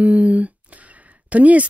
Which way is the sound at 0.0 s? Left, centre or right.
Right.